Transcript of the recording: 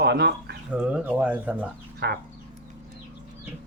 อเนาะ เออ ก็ว่าจั่งซั่นล่ะ ครับ